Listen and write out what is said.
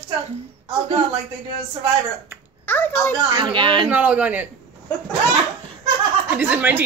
All gone like they do in Survivor. All gone. All gone. It's not all gone yet. It is in my teeth.